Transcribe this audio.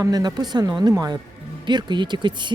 Там не написано, немає бірки, є тільки.